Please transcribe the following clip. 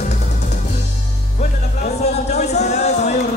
Fuerte el aplauso, muchas felicidades, amigo.